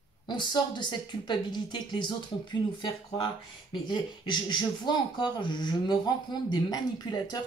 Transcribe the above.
On sort de cette culpabilité que les autres ont pu nous faire croire. Mais je vois encore, je me rends compte des manipulateurs.